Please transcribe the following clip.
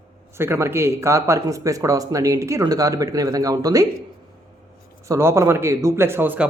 So ఇక్కడ మనకి car parking space కూడా వస్తుందండి. ఇంటికి 2 కార్లు పెట్టుకునే విధంగా ఉంటుంది. సో లోపల మనకి డూప్లెక్స్ హౌస్.